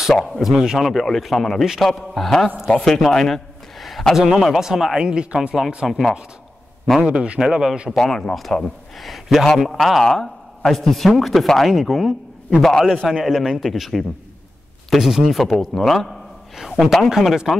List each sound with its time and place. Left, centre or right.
0.1 s speech: centre
1.0 s a man's voice: centre
5.0 s speech: centre
5.9 s speech: centre
7.0 s speech: centre
7.9 s a man's voice: centre
12.6 s speech: centre
13.2 s a man's voice: centre